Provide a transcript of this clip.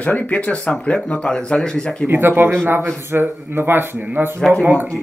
Jeżeli pieczesz sam chleb, no to ale zależy z jakiej mąki. I to powiem nawet, że no właśnie, Z jakiej mąki?